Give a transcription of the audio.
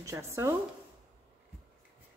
Gesso.